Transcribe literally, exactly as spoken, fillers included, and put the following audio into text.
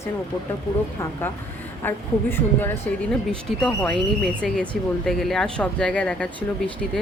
ওপরটা পুরো ফাঁকা আর খুবই সুন্দর। আর সেই দিনে বৃষ্টি তো হয়নি, বেঁচে গেছি বলতে গেলে। আর সব জায়গায় দেখাচ্ছিল বৃষ্টিতে।